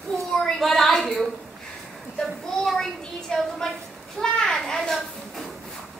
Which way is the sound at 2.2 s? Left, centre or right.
Centre.